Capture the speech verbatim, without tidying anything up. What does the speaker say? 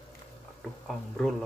Aduh, ambrol.